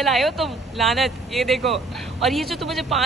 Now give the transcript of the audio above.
लाए हो तुम, लानत, ये देखो। और ये जो तुम मुझे 5